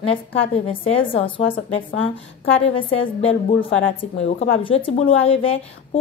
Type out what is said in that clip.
96 69 96, bèl boul fanatik mwen yo. Ou kapab jwe ti boul ou a revè.